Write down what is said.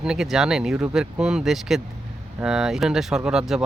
আপনি কি জানেন ইউরোপের কোন দেশকে ইংল্যান্ডের স্বর্গরাজ্য?